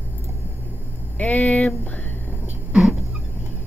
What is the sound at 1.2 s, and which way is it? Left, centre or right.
Speech, left.